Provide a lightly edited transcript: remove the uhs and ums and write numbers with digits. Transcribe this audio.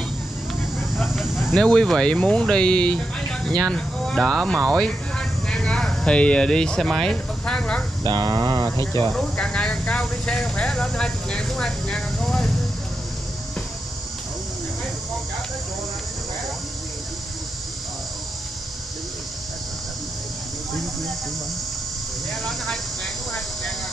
Nếu quý vị muốn đi nhanh đỡ mỏi thì đi xe máy. Đó, thấy chưa? Càng ngày càng cao, đi xe khỏe lên 20.000 xuống 20.000 thôi. Xe lên 20.000 xuống 20.000.